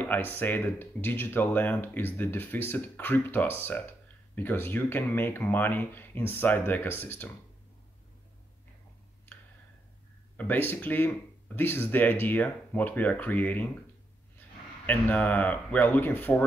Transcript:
I say that DigitaLand is the deficit crypto asset, because you can make money inside the ecosystem. Basically, this is the idea what we are creating, and we are looking forward.